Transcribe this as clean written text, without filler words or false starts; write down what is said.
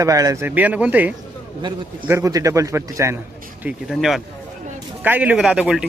बाळाचं आहे. बियाणं कोणतं आहे? घरगुती. घरगुती डबल पत्ती चायना. ठीक आहे, धन्यवाद. काय गेली हो दादा गोल्टी?